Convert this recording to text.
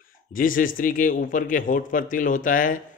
जिस स्त्री के ऊपर के होठ पर तिल होता है।